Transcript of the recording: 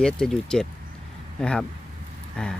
จะอยู่ 7 นะครับ